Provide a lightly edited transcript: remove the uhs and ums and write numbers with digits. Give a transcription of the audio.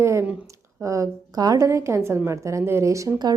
ಕಾರ್ಡನ್ನೇ cancel ಮಾಡ್ತಾರೆ. ಅಂದರೆ ration card.